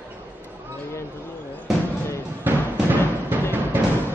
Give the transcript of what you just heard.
Wil jij te doen, hè? Nee.